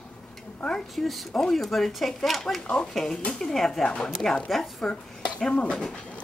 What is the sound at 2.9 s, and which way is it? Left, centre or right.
Speech, centre.